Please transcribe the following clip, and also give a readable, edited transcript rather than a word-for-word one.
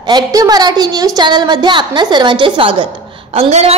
Active Marathi news channel मध्ये आपणा सर्वांचे स्वागत. अंगणवाडी.